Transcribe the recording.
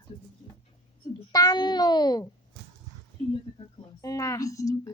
Та ну. І я така класна. Нафіг.